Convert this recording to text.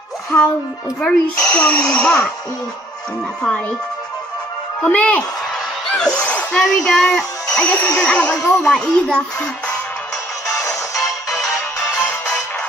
Have a very strong bat in that party. Come here! There we go. I guess we didn't have a Golbat either.